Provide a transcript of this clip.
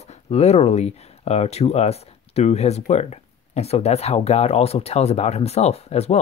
literally to us through his word. And so that's how God also tells about himself as well.